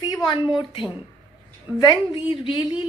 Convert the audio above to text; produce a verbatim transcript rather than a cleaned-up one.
See one more thing, when we really